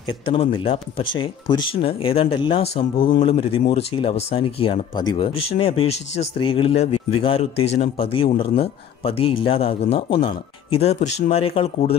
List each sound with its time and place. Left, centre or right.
0.2 s speech: left